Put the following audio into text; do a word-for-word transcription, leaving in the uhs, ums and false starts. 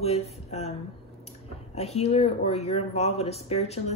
With um, a healer or you're involved with a spiritualist.